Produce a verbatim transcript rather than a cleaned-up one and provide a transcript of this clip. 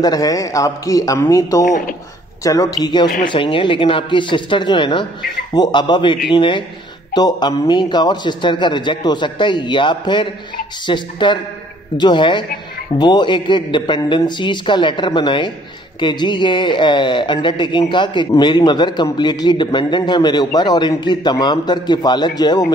अंदर है आपकी अम्मी तो चलो ठीक है, उसमें सही है, लेकिन आपकी सिस्टर जो है ना, वो अबव एटीन है, तो अम्मी का और सिस्टर का रिजेक्ट हो सकता है। या फिर सिस्टर जो है वो एक डिपेंडेंसीज का लेटर बनाए कि जी ये अंडरटेकिंग का कि मेरी mother completely dependent है मेरे ऊपर और इनकी तमाम तर किफालत जो है वो।